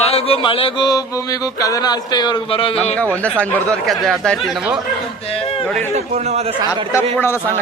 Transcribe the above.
ಮಳೆಗೂ ಮಳೆಗೂ ಭೂಮಿಗೂ ಕದನ ಅಷ್ಟೇ ಇವ್ರಿಗೆ ಬರೋದು. ನಮ್ಗೆ ಒಂದೇ ಸಾಂಗ್ ಬರ್ದು, ಅದಕ್ಕೆ ಅದ್ ಆಡ್ತಾ ಇರ್ತೀವಿ ನಾವು. ನೋಡಿ, ಅರ್ಥಪೂರ್ಣವಾದ ಸಾಂಗ್. ಅರ್ಥಪೂರ್ಣವಾದ ಸಾಂಗ್.